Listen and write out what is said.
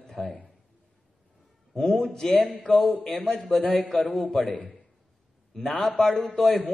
થાય. હું જેમ કહું એમ જ બધાએ કરવું પડે. ના પાડું તોય હું.